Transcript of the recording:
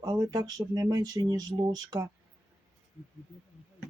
Але так, щоб не менше, ніж ложка.